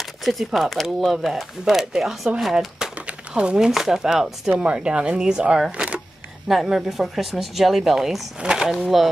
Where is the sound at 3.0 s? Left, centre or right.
Centre.